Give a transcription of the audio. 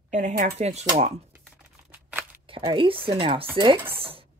1/2 inch long. Okay, so now 6.